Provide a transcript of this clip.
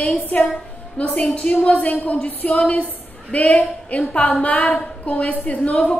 Nos sentimos em condições de empalmar com este novo.